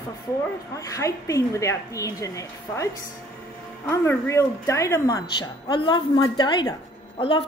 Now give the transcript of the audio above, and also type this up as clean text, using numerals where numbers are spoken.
For it. I hate being without the internet, folks. I'm a real data muncher. I love my data. I love